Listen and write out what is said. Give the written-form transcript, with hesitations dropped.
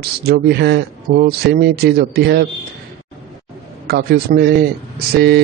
जो भी हैं वो सेम ही चीज़ होती है। काफ़ी उसमें से।